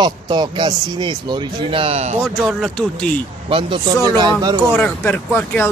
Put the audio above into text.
Otto Cassinese, l'originale. Buongiorno a tutti. Quando Sono ancora per qualche